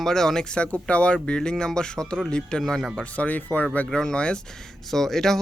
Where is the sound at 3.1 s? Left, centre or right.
Left.